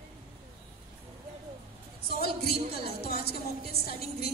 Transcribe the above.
It's all green color. तो आज का mocktail starting green.